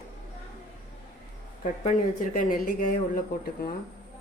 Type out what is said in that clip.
Cut பண்ணி வச்சுருக்க நெல்லிக்காயை உள்ளே போட்டுக்கலாம்.